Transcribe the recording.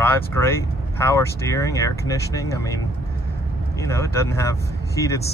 Drives great, power steering, air conditioning. I mean, you know, it doesn't have heated